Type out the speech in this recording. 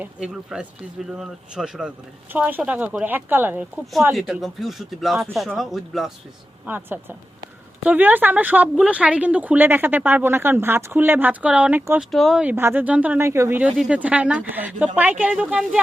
এগুলোর price piece বিল 600 টাকা করে। 600 টাকা করে, এক কালারের, খুব কোয়ালিটি। সুতি, এটা একদম পিওর সুতি, ব্লাউজ পিস সহ, with blouse piece. আচ্ছা। তো ভিউয়ার্স, আমরা সবগুলো শাড়ি কিন্তু খুলে দেখাতে পারবো না, কারণ ভাঁজ খুললে ভাঁজ করা অনেক কষ্ট, এই ভাঁজের যন্ত্রণায় কেউ ভিডিও দিতে চায় না। তো পাইকারি দোকান যে।